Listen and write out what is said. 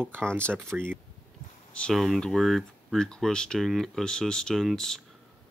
Concept for you. Soundwave requesting assistance.